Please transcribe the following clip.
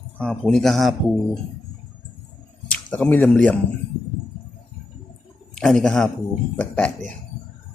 5 ภูนี่ก็5 ภู แล้วก็มีเหลี่ยมๆอันนี้ก็5 ภูแปลกๆเลย